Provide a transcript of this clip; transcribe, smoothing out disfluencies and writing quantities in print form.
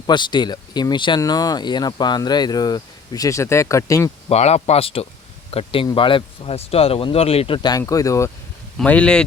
Super steel ಈ ಮಿಷನ್ನು ಏನಪ್ಪ ಅಂದರೆ ಇದ್ರ ವಿಶೇಷತೆ ಕಟ್ಟಿಂಗ್ ಭಾಳ ಫಾಸ್ಟು, ಕಟ್ಟಿಂಗ್ ಭಾಳ ಫಾಸ್ಟು. ಆದರೆ 1.5 ಲೀಟ್ರ್ ಟ್ಯಾಂಕು ಇದು. ಮೈಲೇಜ್.